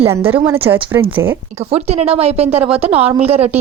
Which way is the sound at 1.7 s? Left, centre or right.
Right.